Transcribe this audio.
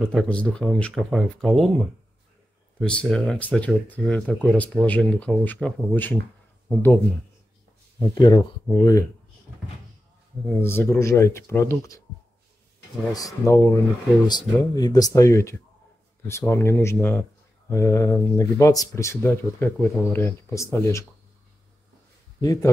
Вот так вот с духовыми шкафами в колонну. То есть, кстати, вот такое расположение духового шкафа очень удобно. Во-первых, вы загружаете продукт у вас на уровне пояса, да, и достаете. То есть вам не нужно нагибаться, приседать, вот как в этом варианте, под столешку. И так.